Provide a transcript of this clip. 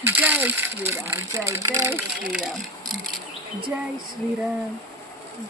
Jai Shriram, Jai Jai Shriram, Jai Shriram.